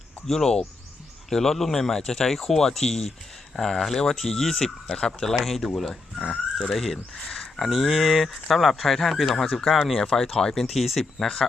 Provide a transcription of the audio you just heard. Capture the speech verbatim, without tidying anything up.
ยุโรป หรือรถรุ่นใหม่ๆ จะใช้ขั้ว T อ่าเรียกว่า ที ยี่สิบ นะครับ จะไล่ให้ดูเลยอ่าจะได้เห็น อันนี้สำหรับไททันปี สองพันสิบเก้า เนี่ย ไฟถอยเป็น ที สิบ นะครับ